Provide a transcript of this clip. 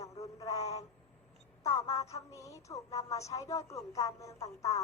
อย่างรุนแรง ต่อมาคำนี้ถูกนำมาใช้โดยกลุ่มการเมืองต่าง